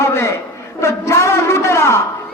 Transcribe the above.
হবে। তো যারা লুটেরা।